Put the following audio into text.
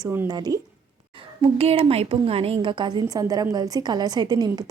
ఉండాలి. ముగ్గేయడం అయిపోగానే ఇంకా కజిన్స్ అందరం కలిసి కలర్స్ అయితే నింపుతాం.